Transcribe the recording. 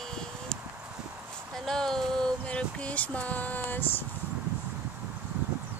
Hello, Merry Christmas.